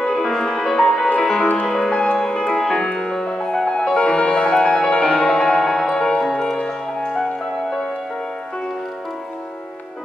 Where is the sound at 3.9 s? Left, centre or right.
Left; by 5.9 s centre.